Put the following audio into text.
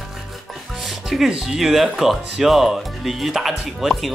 这个鱼有点搞笑，鲤鱼打挺，我挺。